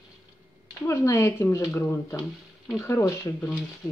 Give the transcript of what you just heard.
Можно этим же грунтом. Он хороший грунт.